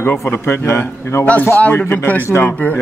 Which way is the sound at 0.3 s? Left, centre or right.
Left.